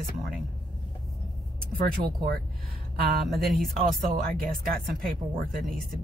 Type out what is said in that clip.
This morning, virtual court. And then he's also, I guess, got some paperwork that needs to be